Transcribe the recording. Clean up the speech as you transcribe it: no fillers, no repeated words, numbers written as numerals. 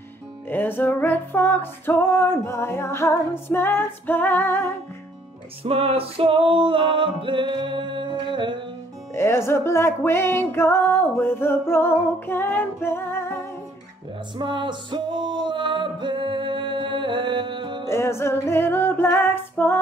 There's a red fox torn by a huntsman's pack. That's my soul out there. There's a black winged gull with a broken back. That's my soul out there. There's a little black spot.